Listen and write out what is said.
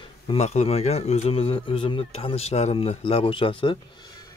Nima qilmagan, o'zimni tanishlarimni labochasi.